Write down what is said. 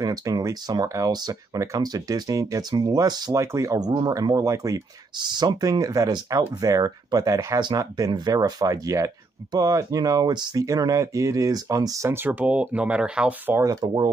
That's being leaked somewhere else. When it comes to Disney, it's less likely a rumor and more likely something that is out there, but that has not been verified yet. But, you know, it's the internet. It is uncensorable no matter how far that the world